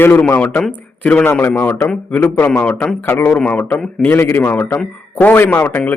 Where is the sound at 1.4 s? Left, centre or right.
Left.